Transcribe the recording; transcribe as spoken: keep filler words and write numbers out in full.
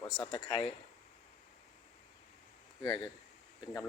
กด subscribe เพื่อจะเป็นกำลัง